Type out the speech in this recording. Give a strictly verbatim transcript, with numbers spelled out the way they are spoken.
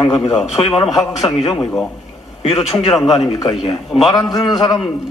한 겁니다. 소위 말하면 하극상이죠, 뭐 이거. 위로 총질한 거 아닙니까, 이게. 말 안 듣는 사람.